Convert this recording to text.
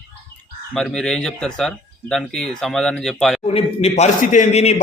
మరి మీరు ఏం చెప్తారు సార్? దానికి సమాధానం చెప్పాలి. నీ పరిస్థితి ఏంది? నీ